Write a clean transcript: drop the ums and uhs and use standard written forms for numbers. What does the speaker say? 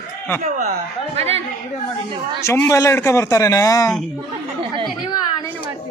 ಚೊಂಬೆಲ್ಲ ಹಿಡ್ಕೊ ಬರ್ತಾರೇನಾ? ನೀವು.